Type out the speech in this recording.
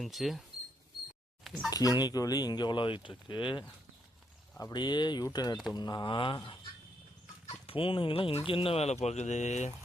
இருந்துச்சு. கின்னி கோழி இங்கே உலாவிட்டு இருக்கு. அப்படியே யூட்டன் எடுத்தோம்னா பூனைங்களாம் இங்கே என்ன வேலை பார்க்குது?